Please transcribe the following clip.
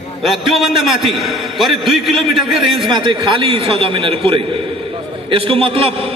र त्योभन्दा माथि करिब 2 किलोमिटरकै रेन्जमा चाहिँ खाली छ जमिनहरू पुरै। यसको मतलब।